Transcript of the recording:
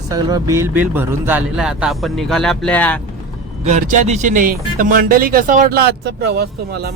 सगळं bill bill भरून झालेलं आहे. आता आपण निघाले आपल्या घरच्या दिशेने. तर मंडळी, कसा वाटला आजचा प्रवास तुम्हाला?